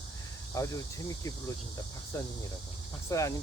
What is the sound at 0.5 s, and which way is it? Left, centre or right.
Speech, centre.